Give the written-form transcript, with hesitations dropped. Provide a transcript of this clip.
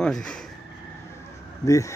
Bir.